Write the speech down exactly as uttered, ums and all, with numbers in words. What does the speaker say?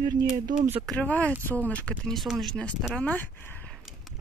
Вернее, дом закрывает солнышко. Это не солнечная сторона.